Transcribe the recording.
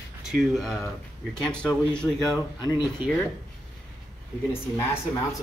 To your camp stove will usually go. Underneath here, you're gonna see massive amounts